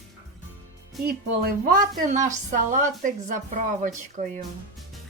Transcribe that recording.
І поливати наш салатик заправочкою.